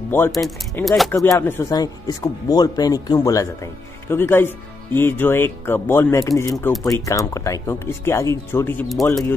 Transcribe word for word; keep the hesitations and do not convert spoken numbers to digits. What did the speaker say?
Ball pen. And guys कभी आपने सोचा है इसको बॉल पेन ही क्यों बोला जाता है? क्योंकि गाइस ये जो एक बॉल मैकेनिज्म के ऊपर ही काम करता है, क्योंकि इसके आगे एक छोटी सी बॉल लगी।